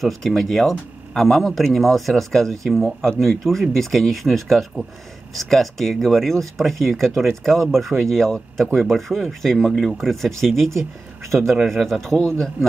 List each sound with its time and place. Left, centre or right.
0.0 s a man's voice: centre